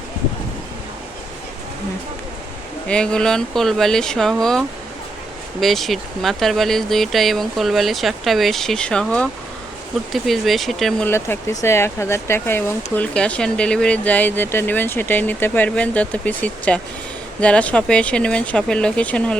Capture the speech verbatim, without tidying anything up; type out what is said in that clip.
এগুলো কোলবালিশ সহ বেডশিট, মাথার বালিশ দুইটা এবং কোলবালিশ একটা, বেডশিট সহ প্রতি পিস বেডশিটের মূল্য থাকতেছে এক হাজার টাকা এবং full cash on delivery. যাই যেটা নেবেন সেটাই নিতে পারবেন, যত পিস ইচ্ছা। যারা শপে এসে নেবেন, শপের লোকেশন হলো।